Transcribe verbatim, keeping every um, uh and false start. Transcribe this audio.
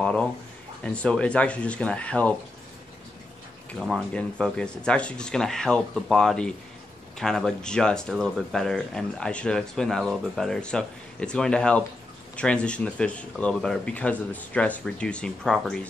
Bottle. And so it's actually just gonna help, come on, get in focus. It's actually just gonna help the body kind of adjust a little bit better, and I should have explained that a little bit better. So it's going to help transition the fish a little bit better because of the stress reducing properties.